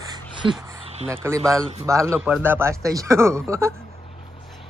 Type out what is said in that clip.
નકલી બાલનો પડદા પાસ થઈ ગયો.